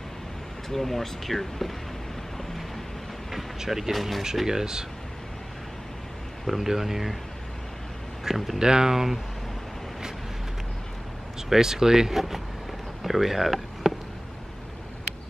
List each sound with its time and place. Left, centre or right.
0.7 s speech: centre
3.5 s speech: centre
3.9 s speech: centre
4.5 s speech: centre
6.4 s speech: centre
8.5 s speech: right
8.9 s speech: centre
11.4 s speech: centre
12.1 s speech: centre